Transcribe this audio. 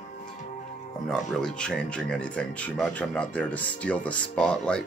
I'm not really changing anything too much. I'm not there to steal the spotlight.